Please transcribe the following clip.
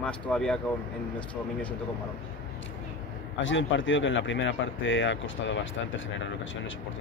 Más todavía en nuestro dominio, sobre todo con balón. Ha sido un partido que en la primera parte ha costado bastante generar ocasiones, oportunidades.